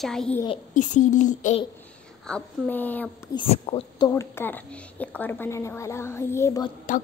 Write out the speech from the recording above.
चाहिए, इसीलिए अब मैं इसको तोड़कर एक और बनाने वाला हूँ। ये बहुत।